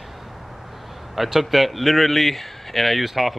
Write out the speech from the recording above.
I took that literally and I used half